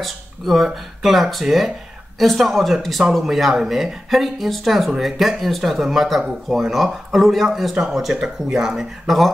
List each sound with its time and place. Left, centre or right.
0.0 s speech: centre